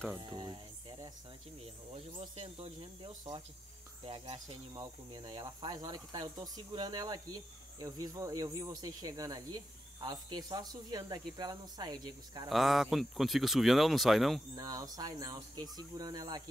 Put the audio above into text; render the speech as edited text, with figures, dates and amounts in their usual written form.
Tá doido. É interessante mesmo. Hoje você não tô dizendo, deu sorte pegar esse animal comendo aí. Ela faz hora que tá, eu tô segurando ela aqui. Eu vi você chegando ali. Aí eu fiquei só assoviando daqui pra ela não sair. Eu digo, os caras. Ah, quando fica assoviando ela não sai, não? Não, sai não. Eu fiquei segurando ela aqui.